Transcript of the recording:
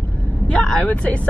Yeah, I would say so.